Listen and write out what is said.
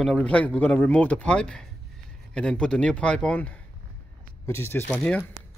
We're going to remove the pipe and then put the new pipe on, which is this one here.